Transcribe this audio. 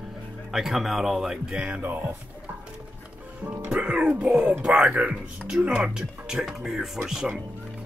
I come out all like Gandalf. Bilbo Baggins, do not take me for some.